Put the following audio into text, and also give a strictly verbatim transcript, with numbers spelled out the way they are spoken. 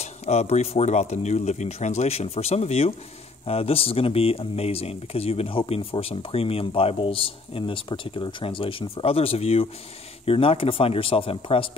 A brief word about the New Living Translation. For some of you, uh, this is gonna be amazing because you've been hoping for some premium Bibles in this particular translation. For others of you, you're not gonna find yourself impressed.